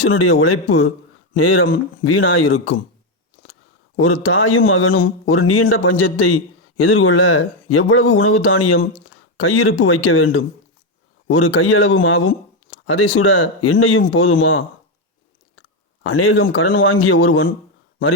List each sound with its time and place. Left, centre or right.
0.1 s speech: left
3.9 s speech: left
16.0 s speech: left